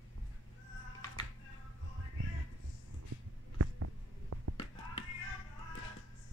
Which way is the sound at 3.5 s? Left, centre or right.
Right.